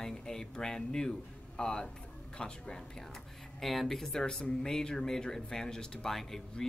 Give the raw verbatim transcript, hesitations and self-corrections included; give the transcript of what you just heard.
A brand new uh, concert grand piano. And because there are some major, major advantages to buying a real